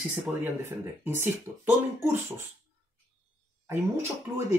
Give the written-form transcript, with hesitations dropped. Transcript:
Sí se podrían defender. Insisto, tomen cursos. Hay muchos clubes de